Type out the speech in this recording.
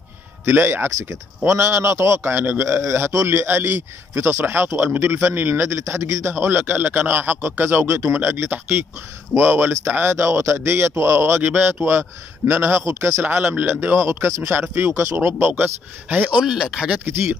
تلاقي عكس كده. وأنا أتوقع يعني هتقول لي قال إيه في تصريحاته المدير الفني للنادي الاتحاد الجديد ده، هقول لك قال لك أنا هحقق كذا وجئت من أجل تحقيق والاستعاده وتاديه وواجبات، وان أنا هاخد كاس العالم للأندية وهاخد كاس مش عارف إيه وكاس أوروبا وكاس، هيقول لك حاجات كتير.